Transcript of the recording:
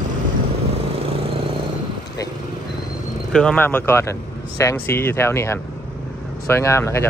ນີ້ ຄືເຮົາມາເມື່ອກ່ອນຫັ້ນ ແສງສີຢູ່ແຖວນີ້ຫັ້ນ ສວຍງາມນະ ເຂົາເຈົ້